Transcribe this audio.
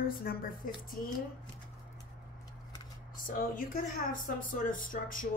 Number 15. So you could have some sort of structural